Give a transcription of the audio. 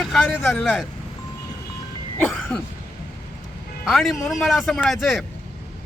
कार्य झालेलं आहे. आणि म्हणून मला असं म्हणायचंय.